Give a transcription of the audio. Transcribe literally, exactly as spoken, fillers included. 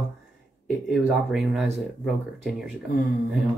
it, it was operating when I was a broker ten years ago. Mm-hmm. You know,